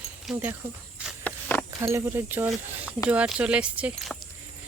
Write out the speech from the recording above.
দেখো খালে পুরো জল জোয়ার চলে এসছে।